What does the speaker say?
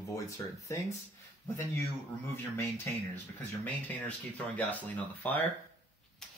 Avoid certain things, but then you remove your maintainers because your maintainers keep throwing gasoline on the fire.